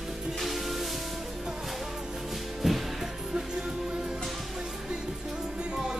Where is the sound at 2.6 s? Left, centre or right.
Centre.